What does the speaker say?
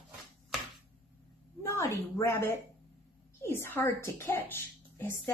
Naughty rabbit. He's hard to catch. Is